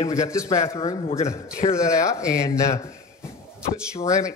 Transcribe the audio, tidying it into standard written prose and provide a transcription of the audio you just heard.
We got this bathroom. We're going to tear that out and put ceramic.